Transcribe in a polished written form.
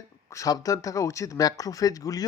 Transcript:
সাবধান থাকা উচিত ম্যাক্রোফেজগুলিও।